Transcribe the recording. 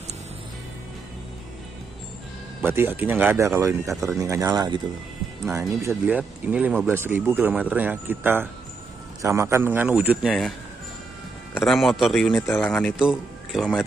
Berarti akinya nggak ada kalau indikator ini nggak nyala gitu loh. Nah, ini bisa dilihat, ini 15.000 kilometernya, kita samakan dengan wujudnya ya. Karena motor unit lelangan itu kilometer.